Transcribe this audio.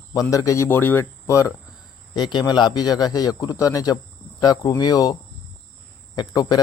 15 KG body weight પર 1 ml આપી શકાય છે. યકૃત અને ચપટા કૃમિઓ.